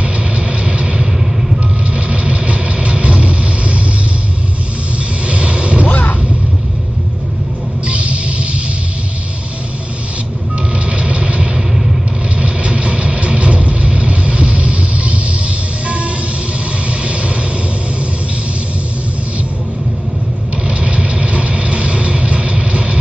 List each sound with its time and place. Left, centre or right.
0.0 s vehicle: right
2.0 s vehicle: right
5.2 s a sound: right
5.9 s a sound: left
7.8 s music: right
10.9 s vehicle: right
20.6 s vehicle: right